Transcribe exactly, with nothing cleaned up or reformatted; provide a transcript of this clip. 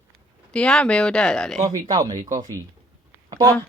ဒီကဘယ်ကိုတက်ရတာလဲ။ ကော်ဖီသောက်မယ်လေကော်ဖီအပေါ်။